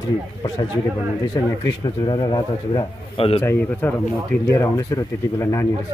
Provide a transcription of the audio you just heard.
श्री प्रसादज्यूले भन्नुहुँदैछ यहाँ कृष्ण चुरा र राधा चुरा चाहिएको छ र म त्यो लिएर आउनेछु र त्यति बेला नानीहरू।